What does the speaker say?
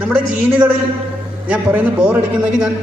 നമ്മുടെ ജീനുകളിൽ, ഞാൻ പറയുന്നത് ബോറടിക്കുന്നെങ്കിൽ ഞാൻ